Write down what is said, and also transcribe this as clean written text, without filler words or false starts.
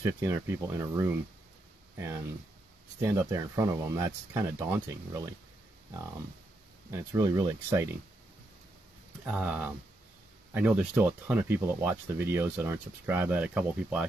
1,500 people in a room and stand up there in front of them, that's kind of daunting, really. And it's really, really exciting. I know there's still a ton of people that watch the videos that aren't subscribed. I had a couple people.